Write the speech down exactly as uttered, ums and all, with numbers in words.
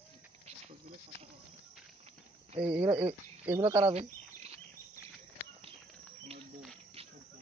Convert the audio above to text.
এই এগুলো এ- এগুলো কারাবে?